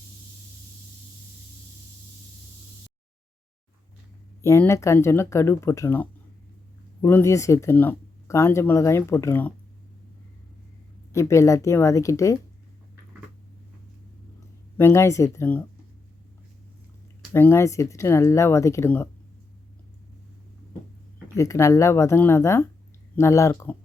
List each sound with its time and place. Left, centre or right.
4.4 s speech: centre
11.1 s speech: centre
14.8 s speech: centre
17.3 s speech: centre
21.3 s speech: centre